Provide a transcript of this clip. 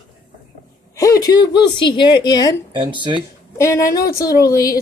Hey YouTube, We'll see here, and NC. And I know it's a little late.